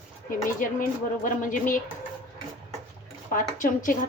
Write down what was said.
हे मेजरमेंट बरोबर, म्हणजे मी एक 5 चमचे घात.